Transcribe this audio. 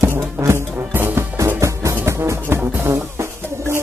(no speech)